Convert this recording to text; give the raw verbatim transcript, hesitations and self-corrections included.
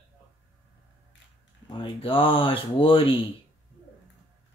My gosh, Woody.